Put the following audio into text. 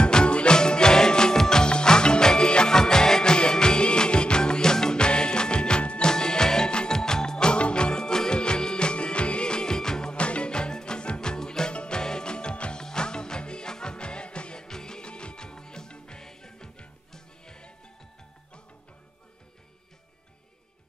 قولك دادي. أحمد يا حمادة يا ميدو يا منايا من الدنيا دي، أمر كل اللي تريده هينفذهولك دادي. أحمد يا حمادة يا ميدو يا منايا من الدنيا دي.